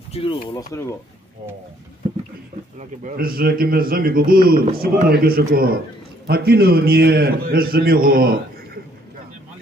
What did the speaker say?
Rüzhü kemezamiako bu, süko morokesuoko, hakinu nie rüzhümia huo.